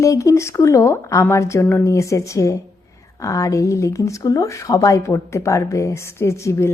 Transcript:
লেগিংসগুলো আমার জন্য নিয়ে এসেছে, আর এই লেগিংসগুলো সবাই পরতে পারবে, স্ট্রেচেবল।